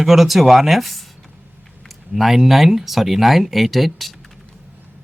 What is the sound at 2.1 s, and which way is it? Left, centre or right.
Speech, centre.